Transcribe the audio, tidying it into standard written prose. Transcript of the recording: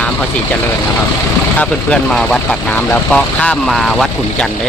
น้ำภาษีเจริญนะครับ ถ้าเพื่อนๆมาวัดปากน้ำแล้วก็ข้ามมาวัดขุนจันทร์ได้